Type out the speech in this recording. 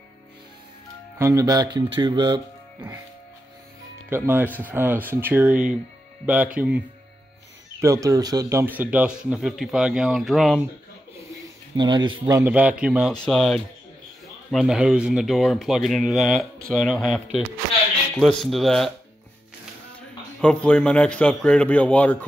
Hung the vacuum tube up. Got my Century vacuum filter so it dumps the dust in the 55-gallon drum. And then I just run the vacuum outside, run the hose in the door and plug it into that so I don't have to listen to that. Hopefully my next upgrade will be a water cooler.